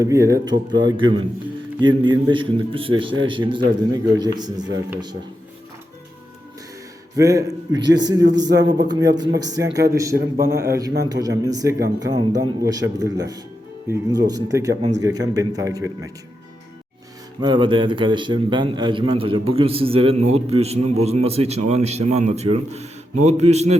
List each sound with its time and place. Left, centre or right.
0.0 s a man's voice: centre
7.2 s a man's voice: centre
8.4 s speech: right
8.9 s a man's voice: centre
10.2 s a man's voice: right
11.0 s a man's voice: centre
17.4 s a man's voice: centre